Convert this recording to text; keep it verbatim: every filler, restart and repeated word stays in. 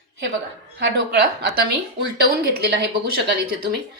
हे बघा, हा ढोकळा आता मी उलटवून घेतलेला आहे, बघू शकाल इथे तुम्ही.